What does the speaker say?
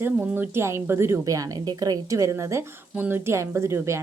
350 രൂപയാണ്. ഇതിന്റെയൊക്കെ റേറ്റ് വരുന്നത് 350 രൂപയാണ്.